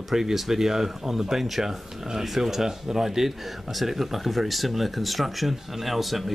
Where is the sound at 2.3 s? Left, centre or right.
Centre.